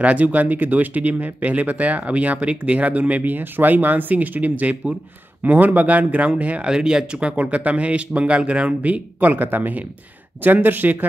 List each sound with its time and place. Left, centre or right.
0.0 s speech: right
6.7 s speech: centre; by 11.1 s right